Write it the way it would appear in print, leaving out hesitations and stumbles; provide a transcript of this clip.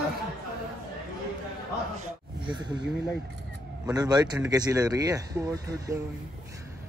वैसे खुल गई लाइट। मनोज भाई ठंड कैसी लग रही है? बहुत ठंड है भाई।